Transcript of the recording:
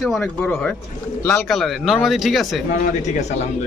অনেক বড় হয়, লাল কালারের। নরমাদি ঠিক আছে? নরমাদি ঠিক আছে, আলহামদুলিল্লাহ।